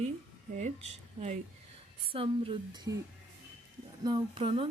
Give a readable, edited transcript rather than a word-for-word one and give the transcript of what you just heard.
Samruddhi. ನಾವು pronounce.